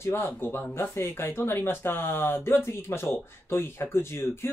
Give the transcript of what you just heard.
は5番が正解となりました。では次行きましょう。問い119。